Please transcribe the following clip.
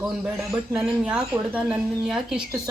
ಅವ್ನು ಬೇಡ. ಬಟ್ ನನ್ನನ್ನು ಯಾಕೆ ಹೊಡೆದ, ನನ್ನನ್ನು ಯಾಕೆ ಇಷ್ಟು?